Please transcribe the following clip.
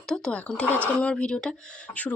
তো এখন থেকে আজকে আমি আমার ভিডিওটা শুরু।